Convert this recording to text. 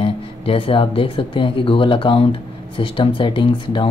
जैसे आप देख सकते हैं कि Google account, system settings,